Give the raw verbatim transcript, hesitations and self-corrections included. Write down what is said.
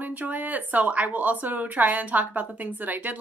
Enjoy it. So I will also try and talk about the things that I did.